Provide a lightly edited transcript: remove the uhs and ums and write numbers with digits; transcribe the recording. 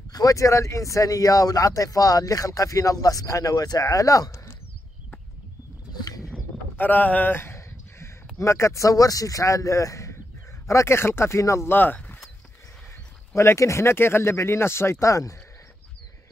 خواتي راه الإنسانية والعاطفة اللي خلق فينا الله سبحانه وتعالى راه ما كتصورش شحال راه كيخلق فينا الله، ولكن حنا كيغلب علينا الشيطان.